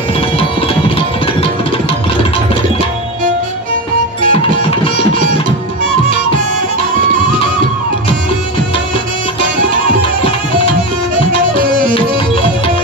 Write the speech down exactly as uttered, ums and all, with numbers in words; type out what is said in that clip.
(no speech)